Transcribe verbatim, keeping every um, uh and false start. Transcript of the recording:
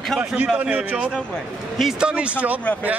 But you've done your job. Don't we? He's done his job. Yeah.